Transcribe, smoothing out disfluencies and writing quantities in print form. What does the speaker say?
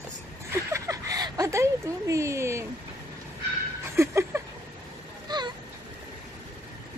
What are you doing?